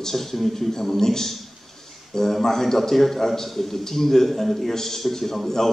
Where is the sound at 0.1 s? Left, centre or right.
Centre.